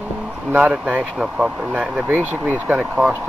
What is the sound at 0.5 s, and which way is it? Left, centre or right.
Speech, centre.